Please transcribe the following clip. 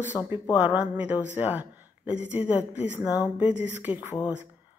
Some people around me, they will say, "Ah, Lady T, please now bake this cake for us."